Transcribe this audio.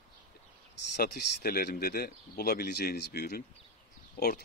Satış sitelerinde de bulabileceğiniz bir ürün.